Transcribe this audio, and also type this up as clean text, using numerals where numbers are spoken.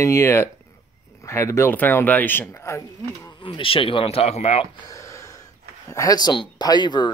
Yet. Had to build a foundation. Let me show you what I'm talking about. I had some pavers.